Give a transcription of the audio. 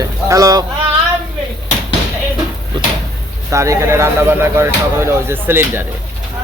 Hello, তার এখানে রান্না বান্না করে সব হলো ওই যে সিলিন্ডারে।